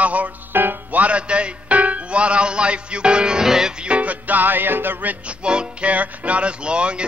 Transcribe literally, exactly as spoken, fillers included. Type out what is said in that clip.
A horse, what a day, what a life. You could live, you could die, and the rich won't care, not as long as.